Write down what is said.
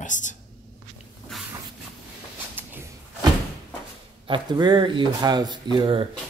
At the rear you have your